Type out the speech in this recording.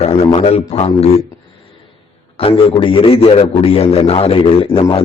அந்த மணல் பாங்கு, அங்கே கூடிய இறை தேடக்கூடிய அந்த நாரைகள், இந்த மாதிரி.